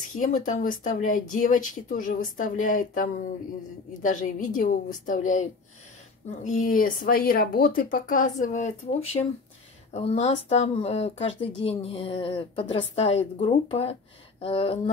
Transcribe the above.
Схемы там выставляют, девочки тоже выставляют, там и даже видео выставляют, и свои работы показывают. В общем, у нас там каждый день подрастает группа.